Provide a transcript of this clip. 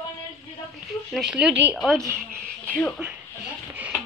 Znači, ljudi, ovdje ću.